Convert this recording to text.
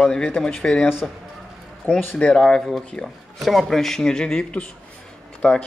Podem ver, tem uma diferença considerável aqui, ó. Isso é uma pranchinha de Lyptus que está aqui.